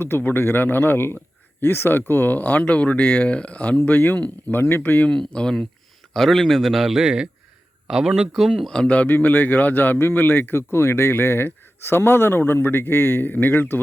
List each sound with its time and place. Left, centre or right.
0.0 s speech: left
3.8 s speech: left
4.5 s speech: left
5.0 s speech: centre
6.1 s a man's voice: centre
8.6 s speech: centre
9.0 s speech: left